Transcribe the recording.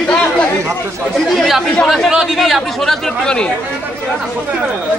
দিদি আপনি সরে আসুন, দিদি আপনি সরে আসুন একটুখানি।